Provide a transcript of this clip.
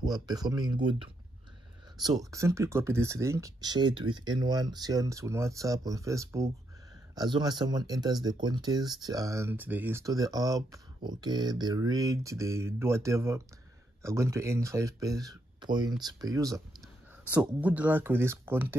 who are performing good. So simply copy this link, share it with anyone, share it on WhatsApp, on Facebook. As long as someone enters the contest and they install the app, okay, they read, they do whatever, are going to earn 5 points per user. So good luck with this contest.